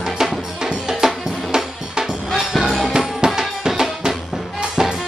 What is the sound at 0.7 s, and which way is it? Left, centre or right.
Music, centre.